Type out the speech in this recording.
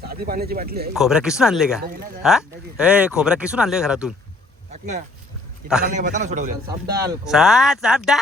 साधी पाण्याची बाटली आहे. खोबऱ्या किसून आणले का? हा, ए खोबऱ्या किसून आणले घरातून. टाक ना. सात सात.